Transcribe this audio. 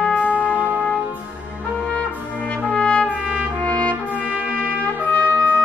(no speech)